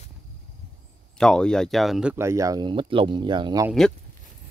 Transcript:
Trời ơi, giờ chơi hình thức là giờ mít lùng giờ ngon nhất.